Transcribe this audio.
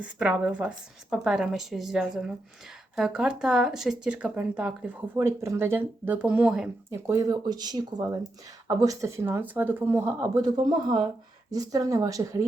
Справи у вас з паперами щось зв'язано. Карта шестірка пентаклів говорить про надання допомоги, якої ви очікували. Або ж це фінансова допомога, або допомога зі сторони ваших рідних.